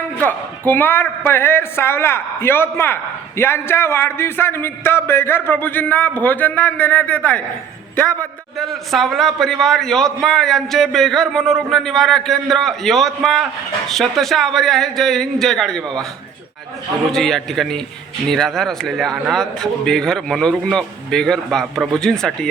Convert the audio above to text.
कुमार पहेर सावला, यवतमाळ यांच्या वाढदिवसानिमित्त बेघर प्रभूजींना भोजनदान देण्यात येत आहे. त्याबद्दल सावला परिवार, यवतमाळ यांचे बेघर मनोरुग्ण निवारा केंद्र, यवतमाळ शतशः आभारी आहे. जय हिंद, जय गाडगे बाबा. आज रोजी या ठिकाणी निराधार असलेल्या अनाथ बेघर मनोरुग्ण बेघर प्रभूजींसाठी.